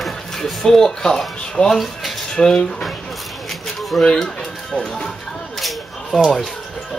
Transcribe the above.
Your 4 cups. 1, 2, 3, 4. 5.